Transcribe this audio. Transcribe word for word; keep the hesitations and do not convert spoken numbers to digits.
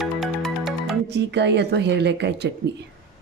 ಕಂಚಿಕಾಯಿ ಅಥವಾ ಹೇರಳೆಕಾಯಿ ಚಟ್ನಿ.